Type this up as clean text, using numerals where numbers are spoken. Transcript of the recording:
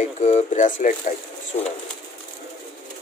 Like bracelet type చూడండి.